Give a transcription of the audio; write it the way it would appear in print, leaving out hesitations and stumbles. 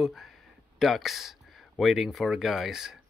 Ducks waiting for guys.